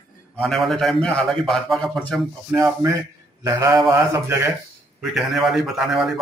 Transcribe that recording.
आने वाले टाइम में। हालांकि भाजपा का परचम अपने आप में लहराया हुआ है सब जगह, कोई कहने वाली बताने वाली।